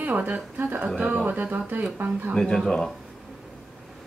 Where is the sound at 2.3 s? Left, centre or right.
Centre.